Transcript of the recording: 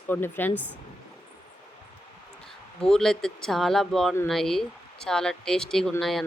Friends. బూరెలు అయితే చాలా బాగున్నాయి, చాలా టేస్టీగా ఉన్నాయి.